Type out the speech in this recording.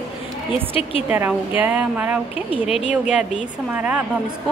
ये स्टिक की तरह हो गया है हमारा। ओके, ये रेडी हो गया है बेस हमारा। अब हम इसको